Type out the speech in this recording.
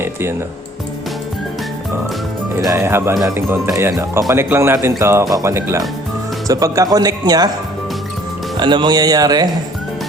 Ito yan, oh. Oh, haba natin konti. Ayan, oh. Ko-connect lang natin to. Ko-connect lang. So, pagka-connect niya, ano mangyayari?